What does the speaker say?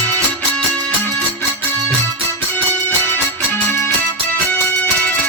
(no speech)